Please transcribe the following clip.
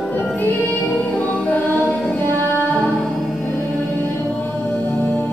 Depuis encore des.